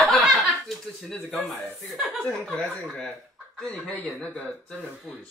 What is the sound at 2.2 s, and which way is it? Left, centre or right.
Speech, centre.